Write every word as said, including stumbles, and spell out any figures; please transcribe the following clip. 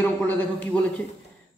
অঙ্কটা দেখো কি বলেছে।